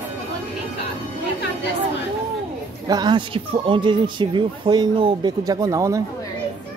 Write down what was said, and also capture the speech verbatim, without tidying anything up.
Ah, acho que foi, onde a gente viu foi no Beco Diagonal, né?